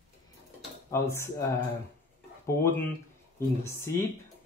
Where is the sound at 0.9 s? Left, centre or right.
Centre.